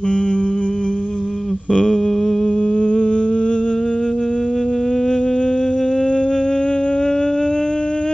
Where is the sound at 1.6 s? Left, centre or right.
Left.